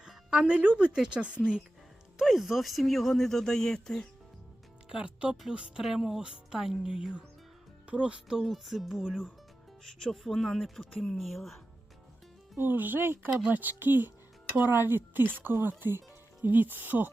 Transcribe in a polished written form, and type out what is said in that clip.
А не любите часник, то й зовсім його не додаєте. Картоплю стремо останньою, просто у цибулю, щоб вона не потемніла. Уже й кабачки пора відтискувати від соку.